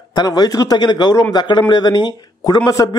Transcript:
తన వయసుకు తగిన గౌరవం దక్కడం లేదని కుటుంబ సభ్యులు.